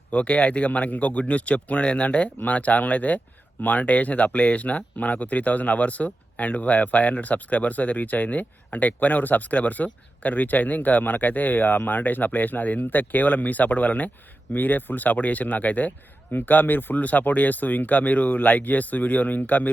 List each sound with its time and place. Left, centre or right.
0.1 s speech: left